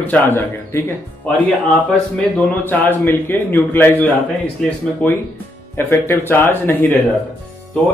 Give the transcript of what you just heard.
Charge आ गया, ठीक है। और ये आपस में दोनों चार्ज मिलके न्यूट्रलाइज हो जाते हैं, इसलिए इसमें कोई इफेक्टिव चार्ज नहीं रह जाता। तो